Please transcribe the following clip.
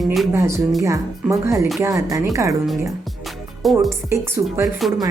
Minute भाजून घ्या, मग हलक्या हाताने काढून घ्या. ओट्स एक सुपरफूड.